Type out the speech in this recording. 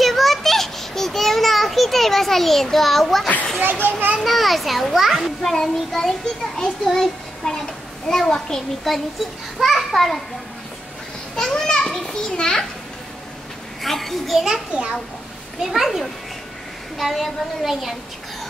Bote y tiene una hojita y va saliendo agua. Y va llenando más agua. Para mi conejito, esto es para el agua que mi conejito va para los demás. Tengo una piscina aquí llena de agua. Me baño. Ya me pongo el baño.